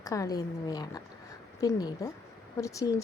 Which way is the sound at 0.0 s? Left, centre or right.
Centre.